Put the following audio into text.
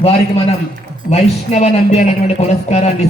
వారికి మనం వైష్ణవ నంబి అనేటువంటి పురస్కారాన్ని.